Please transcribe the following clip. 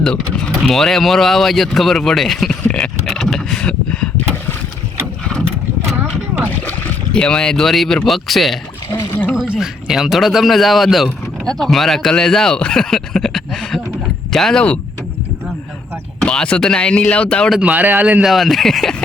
દઉં. મોરે મોરો આવવા જો તો ખબર પડે. એમાં એ દોરી પર પગ છે. એમ થોડો તમને જવા દઉં. મારા કલે જાવ. ક્યાં જવું? પાછો તને આઈ નહીં લાવતા આવડે તો મારે હાલે ને જવાનું.